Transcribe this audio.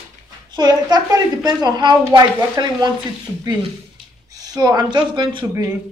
So it actually depends on how wide you actually want it to be. So I'm just going to be